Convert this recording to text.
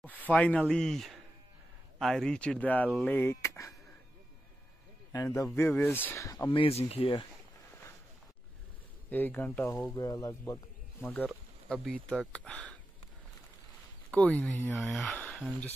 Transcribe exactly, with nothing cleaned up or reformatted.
Finally, I reached the lake and the view is amazing here. एक घंटा हो गया लगभग, मगर अभी तक कोई नहीं आया। I'm just.